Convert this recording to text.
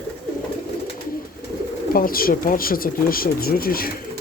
Patrzę, patrzę, co tu jeszcze odrzucić.